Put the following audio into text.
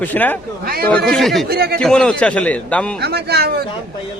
খুশি না? তো কি মনে হচ্ছে আসলে দাম?